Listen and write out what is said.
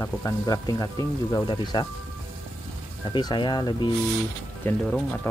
Lakukan grafting cutting juga udah bisa, tapi saya lebih cenderung atau